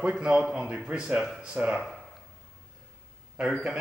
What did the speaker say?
Quick note on the preset setup. I recommend